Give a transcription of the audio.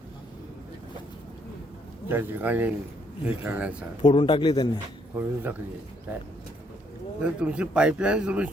त्या ठिकाणी हे करण्याचा. फोडून टाकली त्यांनी. खोडून टाकली. काय तर तुमची पाईपलाईन तुम्ही.